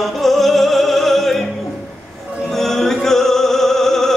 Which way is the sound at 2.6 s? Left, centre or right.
Centre.